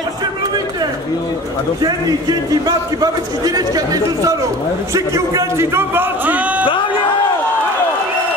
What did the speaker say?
Mluvíte? Ženy, děti, matky, babičky, dědečky, teď zůstanou. Všichni Ukrajinci do války!